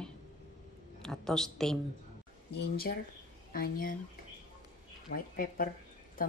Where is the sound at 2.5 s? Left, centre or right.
Left.